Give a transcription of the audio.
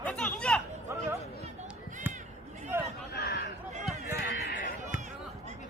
됐어, 동규야!